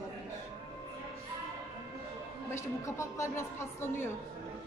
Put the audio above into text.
Ama işte bu kapaklar biraz paslanıyor.